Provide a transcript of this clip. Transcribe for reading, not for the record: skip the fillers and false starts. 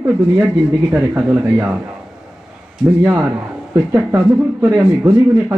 তো দুনিয়ার জিন্দেগিটারে কাজো লাগাইয়া, দুনিয়ার প্রত্যেকটা মুহূর্তরে আমি গনি গনি।